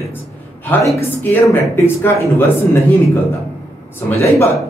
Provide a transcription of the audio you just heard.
हर एक square matrix का inverse नहीं निकलता। समझ आई बात?